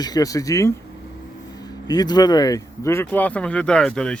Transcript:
Сидінь і дверей. Дуже класно виглядає, до речі.